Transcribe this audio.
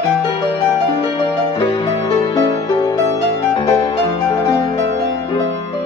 (no speech)